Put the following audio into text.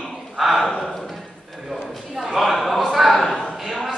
Al pilone dell'autostrada e una